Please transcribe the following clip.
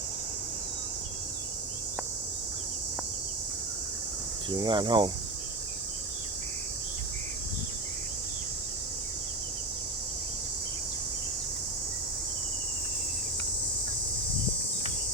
ทีมงานเฮา